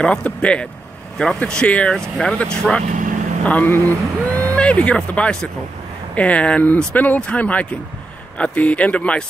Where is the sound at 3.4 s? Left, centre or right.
Left.